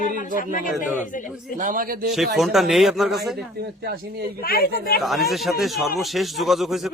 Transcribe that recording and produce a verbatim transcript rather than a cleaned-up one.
সেই ফোনটা নেই আপনার কাছে? তা আনিসের সাথে সর্বশেষ যোগাযোগ হয়েছে।